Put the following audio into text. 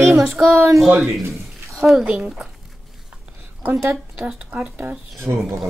Seguimos con Holding. Holding. Con tantas cartas. Sube un poco.